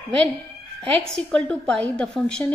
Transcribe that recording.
When x equal to pi, the function